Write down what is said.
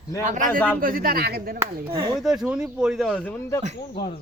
আমরা যেদিন কইছি তার আগের দিন পালিয়ে। মুই তো শুনি পড়ি দেওয়া হচ্ছে, মানে এটা কোন ঘটনা?